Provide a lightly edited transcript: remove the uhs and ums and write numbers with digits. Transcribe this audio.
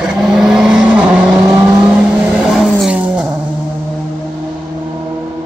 (no speech)